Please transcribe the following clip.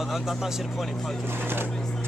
I don't see the point in poking people.